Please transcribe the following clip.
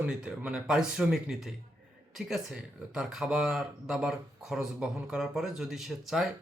নিতে, মানে পারিশ্রমিক নিতে, ঠিক আছে, তার খাবার দাবার খরচ বহন করার পরে যদি সে চায়।